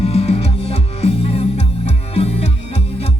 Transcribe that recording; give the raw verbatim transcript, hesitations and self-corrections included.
ดองดองอะดองดองดองดองดองดอง